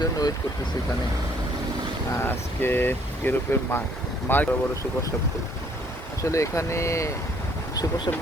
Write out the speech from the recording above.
জন্য ওয়েট করতেছি এখানে। আজকে ইউরোপের বড় বড় সুপার শপ। আসলে এখানে সুপার শপ।